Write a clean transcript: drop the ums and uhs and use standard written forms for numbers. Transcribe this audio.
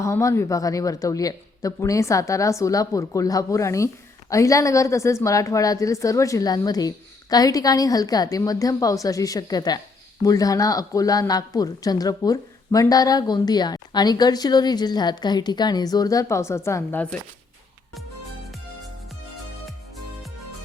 हवामान विभागाने वर्तवली आहे. तर पुणे, सातारा, सोलापूर, कोल्हापूर आणि अहिल्यानगर तसेच मराठवाड्यातील सर्व जिल्ह्यांमध्ये काही ठिकाणी हलक्या ते मध्यम पावसाची शक्यता आहे. बुलढाणा, अकोला, नागपूर, चंद्रपूर, भंडारा, गोंदिया आणि गडचिरोली जिल्ह्यात काही ठिकाणी जोरदार पावसाचा अंदाज आहे.